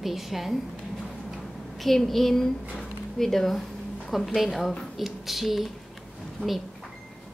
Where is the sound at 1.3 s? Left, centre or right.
Centre.